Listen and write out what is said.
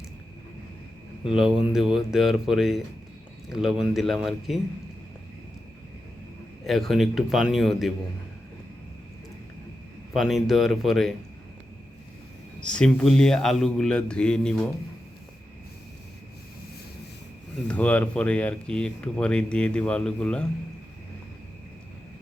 লবণ দেব, দেওয়ার পরে লবণ দিলাম আর কি। এখন একটু পানিও দেব। পানি দেওয়ার পরে সিম্পলি আলুগুলো ধুয়ে নিব। ধোয়ার পরে আর কি একটু পরেই দিয়ে দিব আলুগুলা।